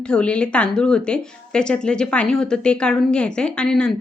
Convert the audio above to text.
ठेवलेले तांदूळ होते त्याच्यातलं जे पाणी होतं ते काढून घ्यायचं आहे आणि नंतर.